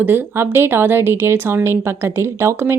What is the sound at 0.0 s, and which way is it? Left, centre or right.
A woman's voice, right.